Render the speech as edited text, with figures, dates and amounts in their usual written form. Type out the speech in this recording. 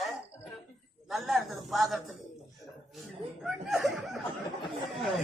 நல்லா இருந்தது பாக்குறதுக்கு.